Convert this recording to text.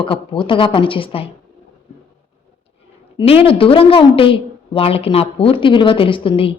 ఒక పూతగా పనిచేస్తాయి. నేను దూరంగా ఉంటే వాళ్ళకి నా పూర్తి విలువ తెలుస్తుంది.